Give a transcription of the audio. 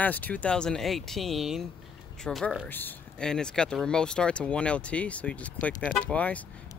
That's 2018 Traverse, and it's got the remote start to 1LT, so you just click that twice.